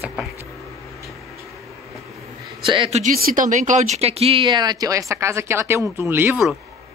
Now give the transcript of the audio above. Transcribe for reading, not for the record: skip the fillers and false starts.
Essa parte. Tu disse também, Cláudio, que aqui era essa casa aqui, ela tem um livro?